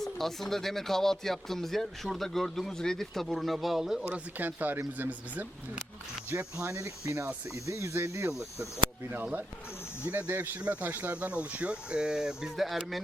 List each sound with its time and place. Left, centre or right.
0.0 s speech: centre
4.1 s speech: right
6.3 s speech: right
10.1 s speech: right; by 12.5 s centre
12.5 s speech: centre